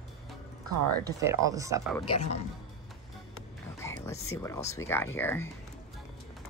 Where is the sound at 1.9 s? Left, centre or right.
Centre.